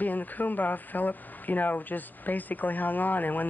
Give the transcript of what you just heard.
In the Kuumba, Philip, you know, just basically hung on, and when